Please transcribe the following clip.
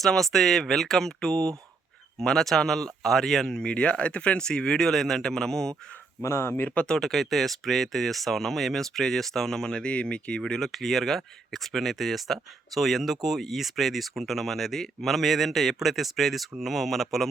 నమస్తే, welcome to మన channel Aryan media. అయితే ఫ్రెండ్స్, ఈ వీడియోలో ఏంటంటే మనము మన మిరప తోటకైతే స్ప్రే అయితే చేస్తూ ఉన్నాము. ఏమేమి స్ప్రే చేస్తూ ఉన్నాం అనేది మీకు ఈ వీడియోలో క్లియర్గా ఎక్స్ప్లెయిన్ అయితే చేస్తా. సో ఎందుకు ఈ స్ప్రే తీసుకుంటున్నాం అనేది, మనం ఏదంటే ఎప్పుడైతే స్ప్రే తీసుకుంటున్నామో మన పొలం.